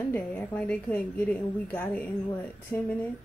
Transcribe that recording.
Sunday, act like they couldn't get it and we got it in what, 10 minutes?